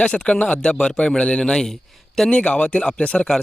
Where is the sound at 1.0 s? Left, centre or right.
Left.